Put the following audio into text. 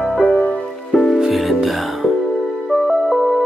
Feeling down.